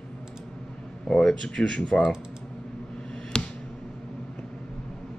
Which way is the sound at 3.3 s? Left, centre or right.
Left.